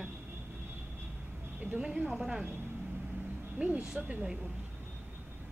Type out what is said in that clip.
ال domain هنا عبارة عن إيه؟ مين الشاطر اللي هيقول لي؟